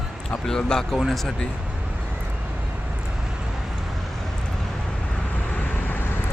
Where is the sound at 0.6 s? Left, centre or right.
Centre.